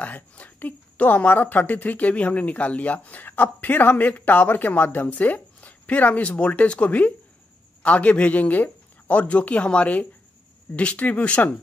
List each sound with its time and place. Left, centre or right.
0.0 s speech: left